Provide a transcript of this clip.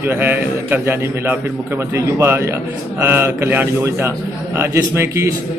जो है कर्जा नहीं मिला। फिर मुख्यमंत्री युवा कल्याण योजना, जिसमें कि